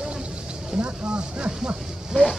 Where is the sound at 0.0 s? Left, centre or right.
Centre.